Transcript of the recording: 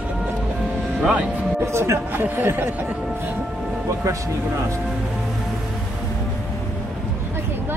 Right. What question are you going to ask? Okay.